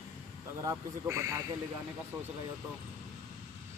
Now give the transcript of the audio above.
तो अगर आप किसी को बैठा के ले जाने का सोच रहे हो तो।